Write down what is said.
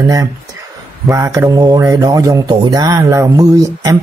Anh em. Và cái đồng hồ này đo dòng tối đa là 10 A.